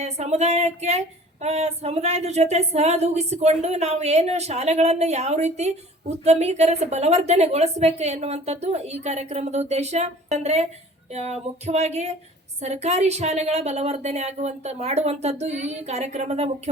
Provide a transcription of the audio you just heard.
ಸಮುದಾಯಕ್ಕೆ ಸಮುದಾಯದ ಜೊತೆ ಸಹದೂಗಿಸಿಕೊಂಡು ನಾವು ಏನು ಶಾಲೆಗಳನ್ನು ಯಾವ ರೀತಿ ಉತ್ತಮೀಕರಿಸ ಬಲವರ್ಧನೆಗೊಳಿಸಬೇಕು ಎನ್ನುವಂಥದ್ದು ಈ ಕಾರ್ಯಕ್ರಮದ ಉದ್ದೇಶ. ಅಂದರೆ ಮುಖ್ಯವಾಗಿ ಸರ್ಕಾರಿ ಶಾಲೆಗಳ ಬಲವರ್ಧನೆ ಮಾಡುವಂಥದ್ದು ಈ ಕಾರ್ಯಕ್ರಮದ ಮುಖ್ಯ.